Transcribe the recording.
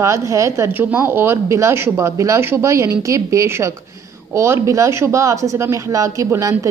है तर्जुमा और बिलाशुबा, बिलाशुबा यानी कि बेशक, और बिलाशुबा आप सल्लल्लाहु अखलाक की बुलंद।